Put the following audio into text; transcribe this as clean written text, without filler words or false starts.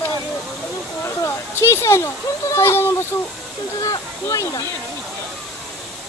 ほら、小さいの階段の場所。本当だ、怖いんだ。